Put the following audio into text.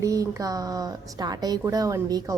ఇంకా స్టార్ట్ అయ్యి కూడా 1 వీక్.